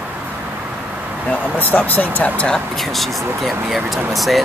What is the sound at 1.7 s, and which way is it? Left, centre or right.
Speech, left.